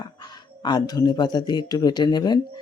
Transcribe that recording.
আর ধনে পাতা দিয়ে একটু বেটে নেবেন।